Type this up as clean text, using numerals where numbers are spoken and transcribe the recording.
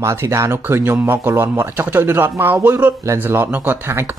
Matilda នោះឃើញខ្ញុំមកក៏លាន់មាត់ចុកចុយរត់មកវើយរត់ Lancelot នោះក៏ថាអញ។